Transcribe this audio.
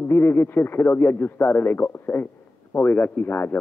Dire che cercherò di aggiustare le cose, eh. Mo veco a chi ce aggia.